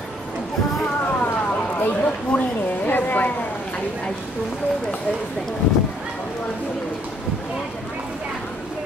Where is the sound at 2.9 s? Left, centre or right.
Left.